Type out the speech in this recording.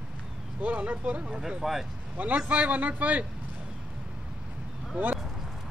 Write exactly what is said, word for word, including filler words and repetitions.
Score one not four, one not five. One not five, one not five. Over.